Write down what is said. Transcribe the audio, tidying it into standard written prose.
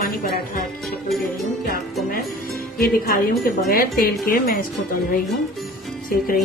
पराठा की शक्ल दे रही हूँ कि आपको मैं ये दिखा रही हूँ कि बगैर तेल के मैं इसको तल रही हूँ, सेक रही।